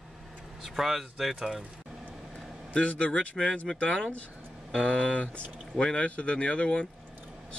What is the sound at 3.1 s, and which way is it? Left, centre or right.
Speech, centre.